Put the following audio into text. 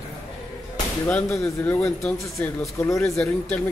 Llevando desde luego entonces los colores de Ring Telmex.